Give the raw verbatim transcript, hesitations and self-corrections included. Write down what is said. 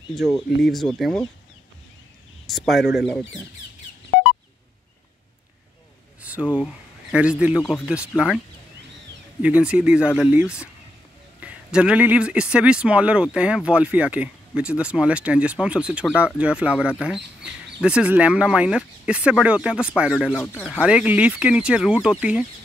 जो लीव्स होते हैं वो स्पायरोडेला होते हैं। So here is the look of this plant. You can see these are the leaves. Generally leaves इससे भी स्मॉलर होते हैं वॉल्फिया के, which is the smallest angiosperm, सबसे छोटा जो है फ्लावर आता है। This is Lemna minor, इससे बड़े होते हैं तो स्पायरोडेला होता है। हर एक लीफ के नीचे रूट होती है।